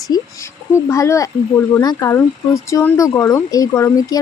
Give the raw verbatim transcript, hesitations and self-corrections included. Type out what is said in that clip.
খুব ভালো বলবো না, কারণ প্রচণ্ড গরম। এই গরমে কি আর।